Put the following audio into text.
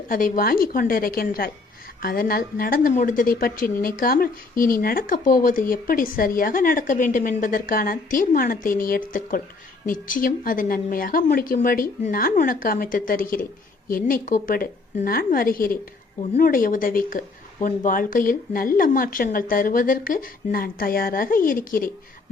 அதை வாங்கி கொண்டிருக்கின்றாய். அதனால் நடந்து முடிந்ததை பற்றி நினைக்காமல் இனி நடக்கப் போவது எப்படி சரியாக நடக்க வேண்டும் என்பதற்கான தீர்மானத்தை நீ எடுத்துக்கொள். நிச்சயம் அது நன்மையாக முடிக்கும்படி நான் உனக்கு அமைத்து தருகிறேன். என்னை கூப்பிடு, நான் வருகிறேன் உன்னுடைய உதவிக்கு. உன் வாழ்க்கையில் நல்ல மாற்றங்கள் தருவதற்கு நான் தயாராக இருக்கிறேன்.